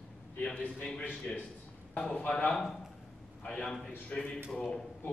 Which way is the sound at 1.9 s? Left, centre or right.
Left.